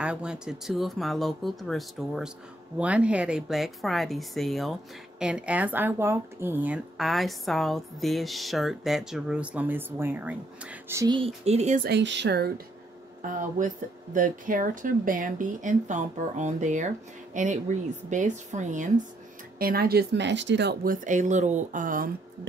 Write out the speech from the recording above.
I went to two of my local thrift stores. One had a Black Friday sale, and as I walked in, I saw this shirt that Jerusalem is wearing. It is a shirt with the character Bambi and Thumper on there, and it reads Best Friends. And I just matched it up with a little